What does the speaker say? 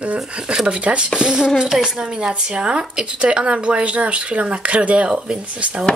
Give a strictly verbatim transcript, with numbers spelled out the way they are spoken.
Chyba widać. Tutaj jest nominacja i tutaj ona była jeżdżona przed chwilą na Krodeo, więc zostało.